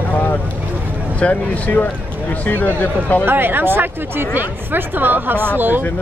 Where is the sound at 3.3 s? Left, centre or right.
Right.